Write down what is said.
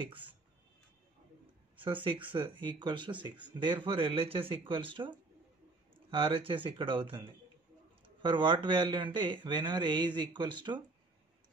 6. So 6 equals to 6. Therefore LHS equals to RHS ఇక్కడ అవుతుంది. For what value అంటే whenever a is equals to.